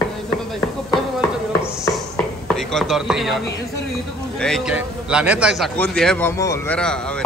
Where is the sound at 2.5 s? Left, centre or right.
Centre.